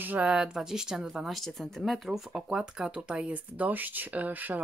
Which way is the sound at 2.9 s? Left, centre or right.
Right.